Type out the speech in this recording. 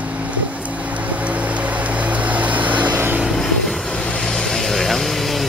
両面。